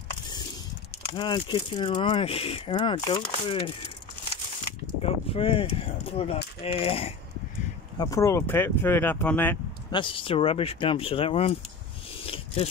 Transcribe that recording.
Oh, chicken and rice. Oh, dog food. Dog food. I put it up there. I put all the pet food up on that. That's just a rubbish dumpster, that one. This